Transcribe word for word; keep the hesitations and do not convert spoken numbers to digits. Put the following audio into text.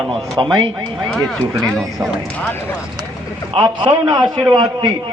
સમય એ ચૂંટણીનો સમય. આપ સૌના આશીર્વાદથી.